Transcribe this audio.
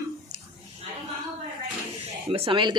நம்ம சமையலுக்கு.